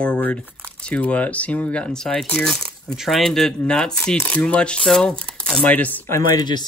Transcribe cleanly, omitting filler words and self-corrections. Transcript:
Forward to seeing what we got inside here. I'm trying to not see too much though. I might have just